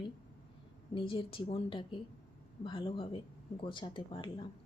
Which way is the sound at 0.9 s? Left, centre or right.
Centre.